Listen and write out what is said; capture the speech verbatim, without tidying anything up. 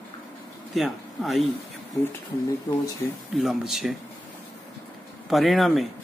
ત્યાં આઈ એ પૃષ્ઠ લંબને કેવો છે? લંબ છે. પરિણામે.